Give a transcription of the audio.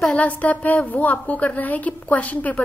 पहला स्टेप है वो आपको करना है कि क्वेश्चन पेपर।